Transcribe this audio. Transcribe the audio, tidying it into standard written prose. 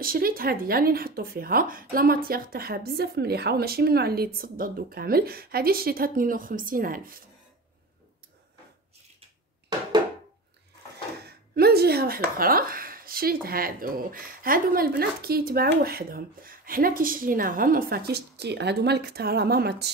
شريت هذه يعني نحطو فيها، la matière تاعها بزاف مليحة وماشي من النوع اللي تصدد وكامل. هذه شريتها 52,000. من جهة واحدة أخرى شريت هادو ما البنات كي يتباعوا وحدهم. حنا كي شريناهم enfin كي هادو ما الكثاره ماما.